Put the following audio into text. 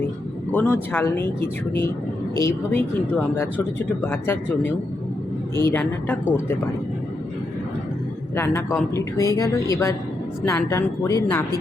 কোনো ঝাল নেই, কিছু নেই। এইভাবেই কিন্তু আমরা ছোট ছোট বাচ্চার জন্যেও এই রান্নাটা করতে পারি। রান্না কমপ্লিট হয়ে গেল। এবার স্নান টান করে নাতি।